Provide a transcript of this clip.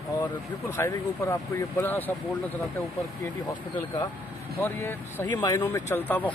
और बिल्कुल हाईवे के ऊपर आपको ये बड़ा सा बोर्ड नजर आता है ऊपर केडी हॉस्पिटल का, और ये सही मायनों में चलता हुआ।